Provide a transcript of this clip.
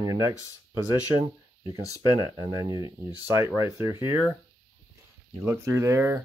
Your next position, you can spin it, and then you sight right through here. You look through there.